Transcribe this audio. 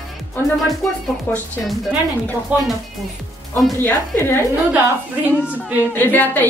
Он на морковь похож чем-то. Реально неплохой на вкус. Он приятный, реально? Ну да, в принципе. Ребята,